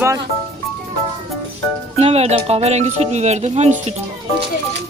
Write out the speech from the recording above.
Var. Ne verdin? Kahverengi süt mü verdin? Hani süt?